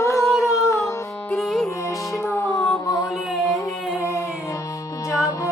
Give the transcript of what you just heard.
কৃষ্ণ বলে যাব।